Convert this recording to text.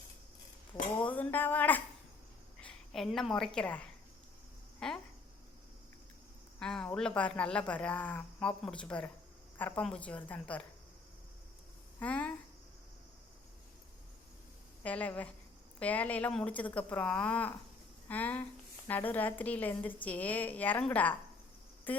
போதுண்டா வாடா. என்ன முறைக்கிற? ஆ ஆ உள்ளே பாரு, நல்லா பாரு. ஆ மோப்பம் முடிச்சு பாரு, கரப்பாம்பூச்சி வருதான்னு பாரு. ஆ வேலையெல்லாம் முடிச்சதுக்கப்புறம் ஆ நடு ராத்திரியில் எழுந்திரிச்சி இறங்குடா.